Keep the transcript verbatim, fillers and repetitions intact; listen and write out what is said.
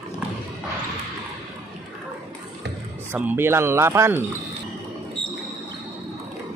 Sembilan delapan.